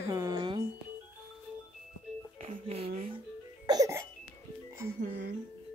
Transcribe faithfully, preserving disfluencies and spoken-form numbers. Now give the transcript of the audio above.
Mm-hmm. Mm-hmm. Mm-hmm.